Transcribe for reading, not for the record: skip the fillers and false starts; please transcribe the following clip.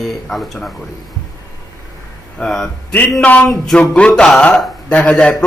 আলোচনা করি। 3 নং যোগ্যতা দেখা যায়।